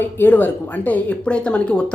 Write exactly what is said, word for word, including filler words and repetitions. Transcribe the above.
ఏడు వరకు, అంటే ఎప్పుడైతే మనకి ఉత్తర